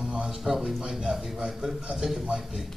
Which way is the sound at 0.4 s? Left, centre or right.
Centre.